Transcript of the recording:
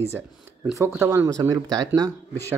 بنفك طبعا المسامير بتاعتنا بالشكل.